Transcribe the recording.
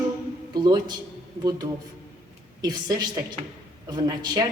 Плоть будов. І все ж таки в начале.